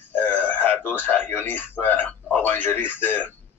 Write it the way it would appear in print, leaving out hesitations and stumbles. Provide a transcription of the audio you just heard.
هر دو صهیونیست و آوانژلیست.